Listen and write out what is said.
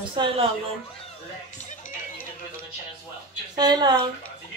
Say hello then. Say hello.